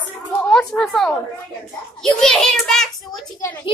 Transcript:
Watch her phone. You can't hit her back, so what you gonna do?